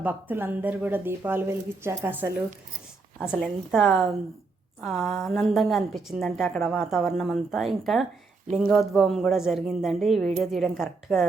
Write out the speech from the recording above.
భక్తులందరూ కూడా దీపాలు వెలిగించాక అసలు ఎంత ఆనందంగా అనిపించిందంటే అక్కడ వాతావరణం అంతా. ఇంకా లింగోద్భవం కూడా జరిగిందండి. ఈ వీడియో తీయడం కరెక్ట్గా